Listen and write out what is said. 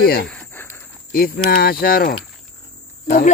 Iya. Itsna asyara.